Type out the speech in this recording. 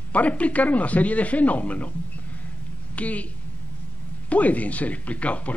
Para explicar una serie de fenómenos que pueden ser explicados por